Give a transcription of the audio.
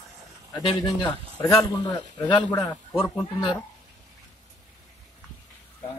అదేవిధంగా ప్రజలు కూడా కోరుకుంటున్నారు.